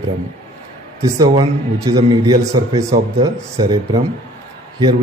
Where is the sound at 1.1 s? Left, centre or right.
Centre.